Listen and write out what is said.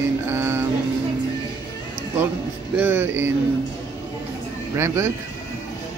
In Golden in Randburg.